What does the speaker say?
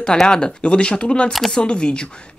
Detalhada, eu vou deixar tudo na descrição do vídeo.